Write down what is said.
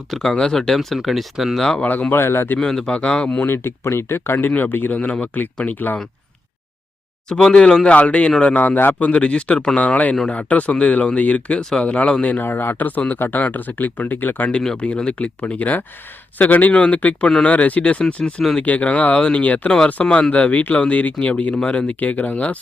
கொடுத்துருக்காங்க. So terms and condition தான் வழக்கம் போல் எல்லாத்தையுமே வந்து பார்க்க மூணையும் டிக் பண்ணிவிட்டு கண்டினியூ அப்படிங்கிறத வந்து நம்ம கிளிக் பண்ணிக்கலாம். ஸோ இப்போ வந்து இதில் வந்து ஆல்ரெடி என்னோட நான் அந்த ஆப் வந்து ரிஜிஸ்டர் பண்ணதுனால என்னோட அட்ரஸ் வந்து இதில் வந்து இருக்குது. ஸோ அதனால் வந்து என்னோட அட்ரஸ் வந்து கரெக்டான அட்ரஸை கிளிக் பண்ணிட்டு கீழே கண்டினியூ அப்படிங்கிறது வந்து கிளிக் பண்ணிக்கிறேன். ஸோ கண்டினியூ வந்து கிளிக் பண்ணோன்னா ரெசிடென்ஷன் சின்ஸ்னு வந்து கேட்குறாங்க. அதாவது நீங்கள் எத்தனை வருஷமாக அந்த வீட்டில் வந்து இருக்கீங்க அப்படிங்கிற மாதிரி வந்து கேட்குறாங்க.